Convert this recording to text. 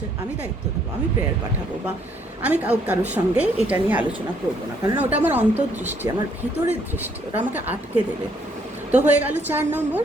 আমি দায়িত্ব নেবো, আমি প্রেয়ার পাঠাবো, বা আমি কারোর সঙ্গে এটা নিয়ে আলোচনা করবো না, কারণ ওটা আমার অন্তর্দৃষ্টি, আমার ভিতরের দৃষ্টি, ওটা আমাকে আটকে দেবে। তো হয়ে গেল 4 নম্বর।